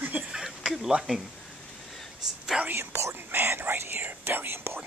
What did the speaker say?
Good line. He's a very important man right here. Very important.